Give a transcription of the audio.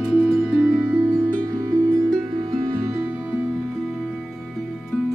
(no speech)